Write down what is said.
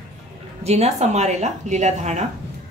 ઝીણા સમારેલા લીલા ધાણા.